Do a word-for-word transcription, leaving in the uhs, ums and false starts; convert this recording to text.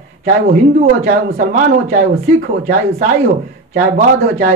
चाहे वो हिंदू हो, चाहे वो मुसलमान हो, चाहे वो सिख हो, चाहे ईसाई हो, चाहे बौद्ध हो, चाहे।